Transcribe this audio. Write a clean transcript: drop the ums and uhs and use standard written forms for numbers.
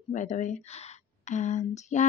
by the way. And yeah.